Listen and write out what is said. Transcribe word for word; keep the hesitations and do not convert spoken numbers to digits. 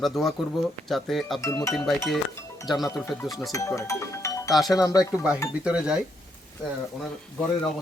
আমরা দোয়া করব যাতে আব্দুল মতিন ভাইকে জান্নাতুল ফেরদৌস নসিব করে। তা আসেন, আমরা একটু বাহির ভিতরে যাই, আহ, ওনার ঘরের অবস্থা।